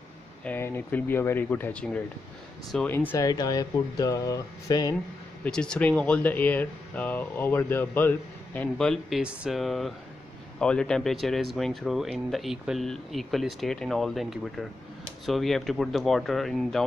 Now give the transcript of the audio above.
and it will be a very good hatching rate. So inside I have put the fan which is throwing all the air over the bulb, and bulb is all the temperature is going through in the equal state in all the incubator. So we have to put the water in down.